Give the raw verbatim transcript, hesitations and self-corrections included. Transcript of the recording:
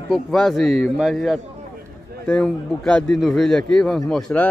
Um pouco vazio, mas já tem um bocado de novilha aqui, vamos mostrar.